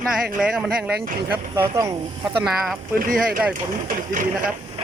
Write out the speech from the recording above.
หน้าแห้งแล้งมันแห้งแล้งจริงครับ เราต้องพัฒนาพื้นที่ให้ได้ผลผลิตดีๆนะครับ